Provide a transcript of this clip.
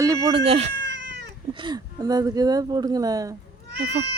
அள்ளி போடுங்க. அந்த அதுக்கு ஏதாவது போடுங்களேன்.